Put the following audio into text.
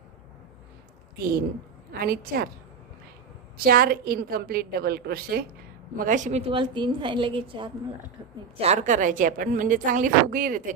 तीन आणि चार. चार incomplete double crochet. मग अशी मी तुम्हाला तीन सांगितलं की चार, मला आठवत नाही. चार करायचे आपण, म्हणजे चांगली फुगीर येते.